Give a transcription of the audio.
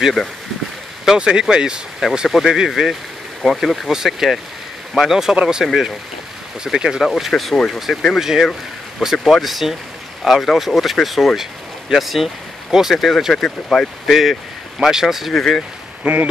Vida. Então ser rico é isso, é você poder viver com aquilo que você quer, mas não só para você mesmo. Você tem que ajudar outras pessoas. Você tendo dinheiro, você pode sim ajudar outras pessoas. E assim, com certeza a gente vai ter mais chance de viver num mundo.